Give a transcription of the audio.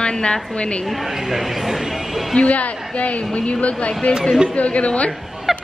That's winning. You got game when you look like this and still get a one.